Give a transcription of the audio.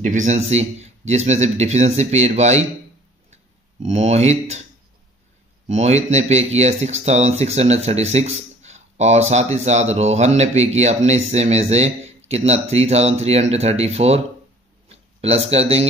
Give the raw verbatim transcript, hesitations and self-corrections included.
Deficiency, जिसमें से deficiency paid by Mohit, Mohit ने पे किया six thousand six hundred thirty six और साथ ही साथ रोहन ने पे किया अपने हिस्से में से कितना, three thousand three hundred thirty four, plus कर देंगे।